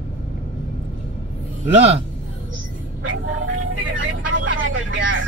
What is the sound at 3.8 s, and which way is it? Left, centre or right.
Vehicle, right.